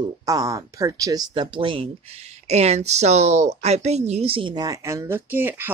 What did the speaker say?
purchase the bling. And so I've been using that, and look at how